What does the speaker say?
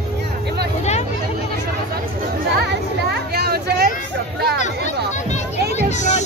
Oder? Na, alles klar? Ja, und selbst? Ja, klar, wie immer. Ey, der Frau.